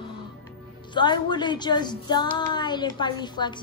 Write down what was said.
I would have just died if I reflexed.